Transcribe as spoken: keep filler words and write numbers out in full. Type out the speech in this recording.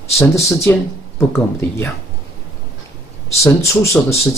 神的时间不跟我们的一样，神出手的时。